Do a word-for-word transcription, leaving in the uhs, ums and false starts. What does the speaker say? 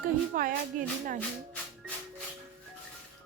एकही वाया गेली नाही.